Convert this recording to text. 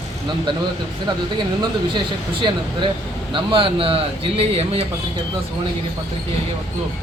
ನಾನು ಧನ್ಯವಾದ ತಿಳಿಸ್ತೀನಿ. ಅದ್ರ ಜೊತೆಗೆ ಇನ್ನೊಂದು ವಿಶೇಷ ಖುಷಿ ಏನಂದರೆ, ನಮ್ಮ ಜಿಲ್ಲೆಯ ಹೆಮ್ಮೆಯ ಪತ್ರಿಕೆ ಅಂತ ಸುವರ್ಣಗಿರಿ ಪತ್ರಿಕೆಗೆ ಮತ್ತು.